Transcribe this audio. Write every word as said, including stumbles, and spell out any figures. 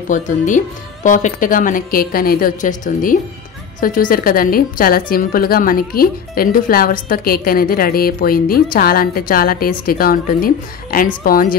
అయిపోతుంది. పర్ఫెక్ట్గా మనకి కేక్ అనేది వచ్చేస్తుంది. సో చూసారు కదండి, చాలా సింపుల్గా మనకి రెండు ఫ్లేవర్స్తో కేక్ అనేది రెడీ అయిపోయింది. చాలా అంటే చాలా టేస్టీగా ఉంటుంది అండ్ స్పాంజ్.